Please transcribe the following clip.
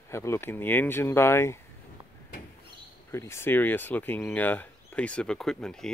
Have a look in the engine bay. Pretty serious looking piece of equipment here.